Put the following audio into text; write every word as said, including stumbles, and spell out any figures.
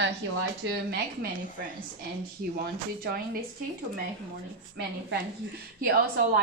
Uh, he like to make many friends, and he want to join this team to make many many friends. He he also like.